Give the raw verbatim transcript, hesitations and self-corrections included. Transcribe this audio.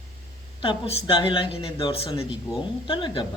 Tapos dahil lang inendorso ni Digong, talaga ba?